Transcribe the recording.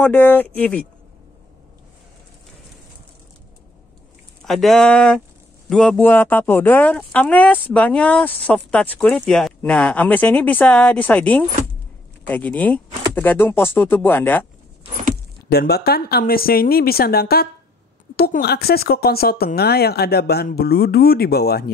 Mode EV. Ada dua buah cup holder, armrest banyak soft touch kulit ya. Nah, armrest ini bisa di sliding kayak gini, tergantung postur tubuh Anda. Dan bahkan armrestnya ini bisa diangkat untuk mengakses ke konsol tengah yang ada bahan beludu di bawahnya.